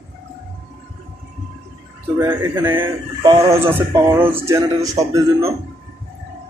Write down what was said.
তবে এখানে power house আছে, power house generator শব্দের জন্য।